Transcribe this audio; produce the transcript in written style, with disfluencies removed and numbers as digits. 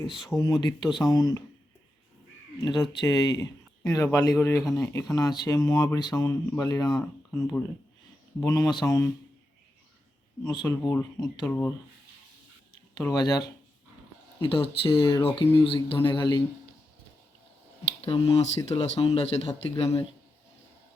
সৌমদিত্য sound, এটা হচ্ছে এটা বালিগড়ির এখানে। এখানে আছে মহাবীর সাউন্ড বালিডাঙ্গা খানপুরে, বনমা সাউন্ড রসুলপুর উত্তর বাজার। এটা হচ্ছে রকি মিউজিক ধনেখালি। তা মা শীতলা সাউন্ড আছে ধাত্রীগ্রামের।